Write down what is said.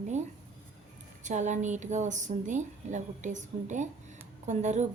చాలా నీట్గా వస్తుంది ఇలా కుట్టేసుకుంటే. కొందరు.